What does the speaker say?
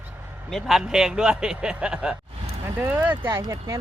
เม็ดพันธุ์แพงด้วย มาเด้อจ้าเฮ็ดแม่